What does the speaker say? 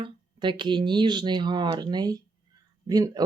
Такий ніжний, гарний. Він.